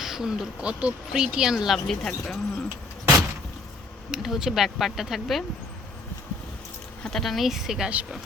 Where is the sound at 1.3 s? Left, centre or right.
Centre.